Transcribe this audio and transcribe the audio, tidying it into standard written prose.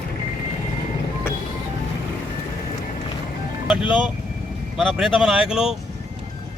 పార్టీలో మన ప్రియతమ నాయకులు.